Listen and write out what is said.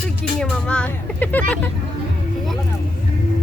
இருக்கீங்க மாமா?